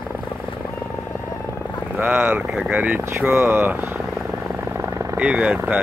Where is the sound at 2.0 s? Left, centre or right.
Right.